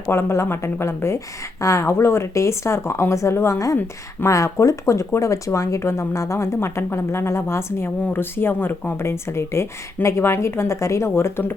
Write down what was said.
குழம்பெல்லாம் mutton குழம்பு அவ்வளோ ஒரு டேஸ்ட்டாக இருக்கும். அவங்க சொல்லுவாங்க, கொழுப்பு கொஞ்சம் கூட வச்சு வாங்கிட்டு வந்தோம்னா தான் வந்து மட்டன் குழம்புலாம் நல்லா வாசனையாகவும் ருசியாகவும் இருக்கும் அப்படின்னு சொல்லிட்டு. இன்றைக்கி வாங்கிட்டு வந்த கறியில் ஒரு துண்டு.